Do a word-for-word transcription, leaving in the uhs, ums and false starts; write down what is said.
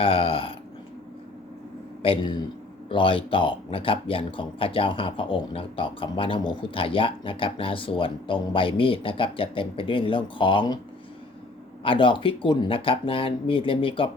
เป็น รอยตอกนะครับยันของพระเจ้าห้าพระองค์นะตอกคำว่านะโมพุทธายะนะครับนะส่วนตรงใบมีดนะครับจะเต็มไปด้วยเรื่องของอดอกพิกุลนะครับนะมีดเล่มนี้ก็